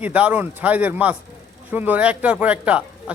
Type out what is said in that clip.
কি দারুণ সাইজের মাছ, সুন্দর একটার পর একটা।